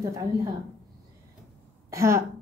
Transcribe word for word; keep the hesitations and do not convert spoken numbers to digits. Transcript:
عن الهاء. هاء.